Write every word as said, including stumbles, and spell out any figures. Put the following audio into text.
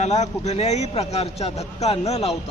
कुठल्याही प्रकारचा धक्का न लावता.